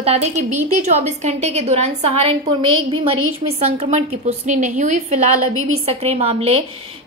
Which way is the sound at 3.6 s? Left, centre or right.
Right.